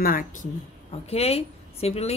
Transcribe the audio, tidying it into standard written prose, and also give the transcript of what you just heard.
Máquina, ok? Sempre.